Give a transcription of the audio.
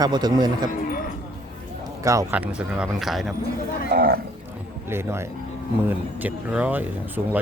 าบ่ถึงหมื่นนะครับ9,000สำหรับมันขายนะครับ เลน้อย10,700สูง